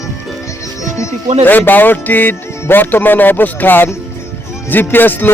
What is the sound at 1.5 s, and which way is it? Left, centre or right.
Speech, left.